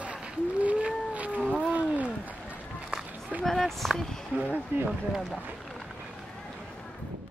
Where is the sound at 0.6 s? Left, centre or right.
Right.